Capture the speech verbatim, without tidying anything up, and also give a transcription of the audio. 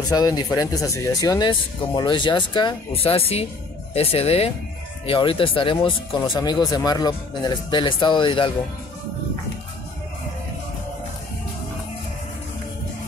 En diferentes asociaciones como lo es Yasca, Usasi, S D, y ahorita estaremos con los amigos de Marlop en el, del estado de Hidalgo.